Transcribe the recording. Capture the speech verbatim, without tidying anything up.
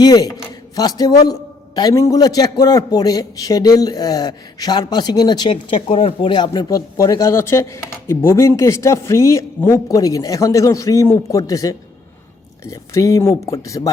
দিয়ে first of all টাইমিংগুলো check করার পরে, শেডেল শার্প আছে কিনা চেক চেক করার পরে আপনার পরে কাজ আছে এই ববিন কেসটা ফ্রি মুভ করে কিনা। এখন দেখুন, ফ্রি মুভ করতেছে, ফ্রি মুভ করতেছে।